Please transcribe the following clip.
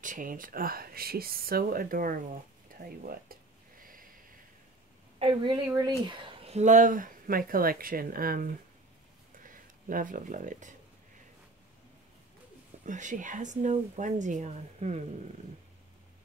Changed. Oh, she's so adorable. Tell you what. I really, really love my collection. Love, love, love it. She has no onesie on.